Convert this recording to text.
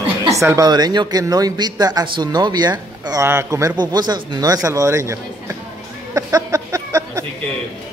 Salvadoreño que no invita a su novia a comer pupusas no es salvadoreño. Así que.